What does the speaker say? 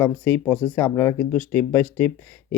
সেই প্রসেসে আপনারা কিন্তু step by step.